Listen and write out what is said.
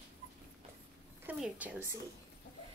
Come here, Josie.